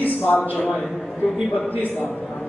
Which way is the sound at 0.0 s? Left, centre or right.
Left.